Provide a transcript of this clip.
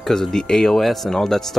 Because of the AOS and all that stuff.